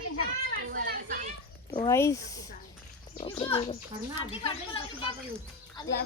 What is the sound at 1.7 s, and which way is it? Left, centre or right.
Speech, centre.